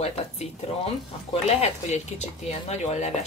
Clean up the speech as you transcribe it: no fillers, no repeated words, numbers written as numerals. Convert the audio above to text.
Volt a citrom, akkor lehet, hogy egy kicsit ilyen nagyon leves.